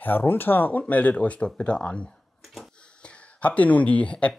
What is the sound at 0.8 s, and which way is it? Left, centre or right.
Speech, left.